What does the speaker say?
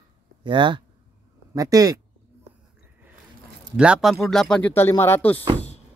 Ya. Matic. 88.500.000.